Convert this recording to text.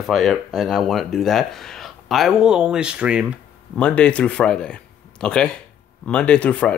And I want to do that. I will only stream Monday through Friday. Okay? Monday through Friday.